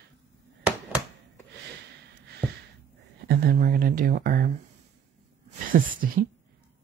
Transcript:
And then we're going to do our Misty.